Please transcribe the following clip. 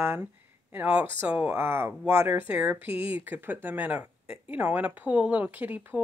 And also water therapy. You could put them in a, you know, in a pool, little kiddie pool.